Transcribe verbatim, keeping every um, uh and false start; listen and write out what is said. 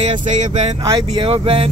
A S A event, I B O event.